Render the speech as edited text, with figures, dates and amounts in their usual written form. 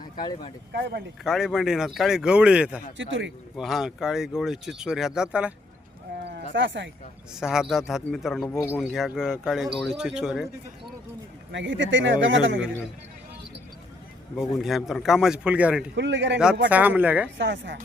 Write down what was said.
काळे भांडे. काय भांडे? काळे बांडे येणार, काळे गवळे येतात. चितुरी. हा, काळे गवळे चिचोर. ह्या दाताला? सहा सहा आहे. सहा दात हात मित्रांनो, बघून घ्या. काळे गवळे चिचोरे. नाही घेते ते ना, दमा दमा हो, घेऊन, घेते. घेऊन. बघून घ्या मित्रांनो, कामाची फुल गॅरंटी. फुल गॅरंटी. दात सहा म्हणल्या काय? सहा सहा.